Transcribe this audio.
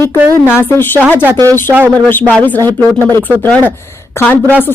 નાસિર શાહ જાતે શાહ, ઉંમર વર્ષ 22, રહે પ્લોટ નંબર 103, ખાનપુરા.